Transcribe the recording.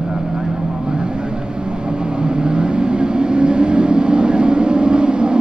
(no speech)